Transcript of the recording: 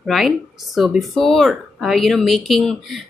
Right? So before making